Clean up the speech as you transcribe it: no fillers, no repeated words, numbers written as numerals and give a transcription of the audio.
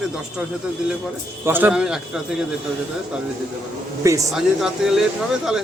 10টার ভেতর দিলে পরে 10টা। তাহলে আমি 1টা থেকে 1:30টার ভেতরে সার্ভিস দিতে পারবো। বেশ। আর যদি তার থেকে লেট হবে তাহলে।